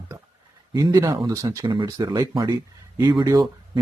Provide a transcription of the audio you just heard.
ಇಂದಿನ ಒಂದು ಸಂಚಿಕೆಯನ್ನು ಮಿಡಿಸಿದ್ರೆ ಲೈಕ್ ಮಾಡಿ. ಈ ವಿಡಿಯೋ.